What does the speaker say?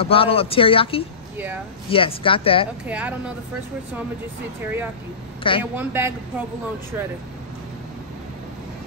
A bottle of teriyaki? Yeah. Yes, got that. Okay, I don't know the first word, so I'm gonna just say teriyaki. Okay. And one bag of provolone shredded.